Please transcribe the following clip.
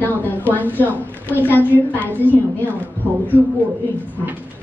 到的观众，问一下君白之前有没有投注过运彩？